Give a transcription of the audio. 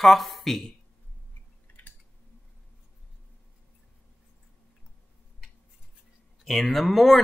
Coffee. In the morning.